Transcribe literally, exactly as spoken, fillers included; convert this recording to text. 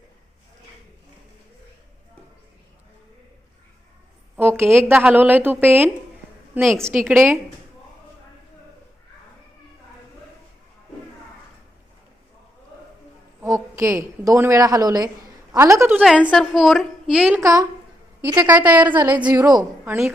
Okay, एकदा हलवलंय तू pen. Next इकडे. Okay, दोन वेळा हलवलंय. आलं का तुझं ॲन्सर फोर? येईल का? इथे काय तयार झालंय? झिरो. आणि.